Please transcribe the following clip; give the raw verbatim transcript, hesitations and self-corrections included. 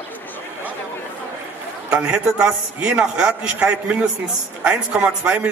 Dann hätte das je nach Örtlichkeit mindestens eins Komma zwei